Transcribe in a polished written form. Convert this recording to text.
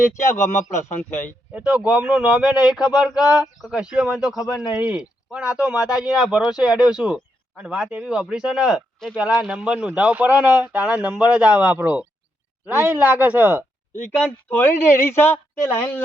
એ ક્યાં ગામમાં પ્રસંગ થઈ? એ તો ગોમનું નામે નહીં ખબર કે કશું મને તો ખબર નહીં, પણ આ તો માતાજીના ભરોસે અડ્યો છું. અને વાત એવી વાપરી છે ને, તે પેલા નંબર નોંધાવો પડે ને, તારા નંબર જ આવે આપણો. લાઈન લાગે છે. ઈકન થોડી ડેરી છે તે લાઈન.